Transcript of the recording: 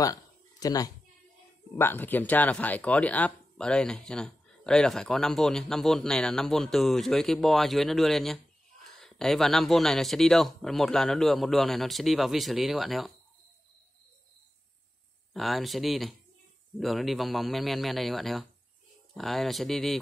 Bạn chân này bạn phải kiểm tra là phải có điện áp ở đây này, xem nào. Ở đây là phải có 5V nhé. 5V này là 5V từ dưới cái bo dưới nó đưa lên nhé. Đấy, và 5V này nó sẽ đi đâu? Một là nó đưa một đường này nó sẽ đi vào vi xử lý các bạn thấy không? Đấy, nó sẽ đi này. Đường nó đi vòng vòng men men men đây các bạn thấy không? Đấy, nó sẽ đi.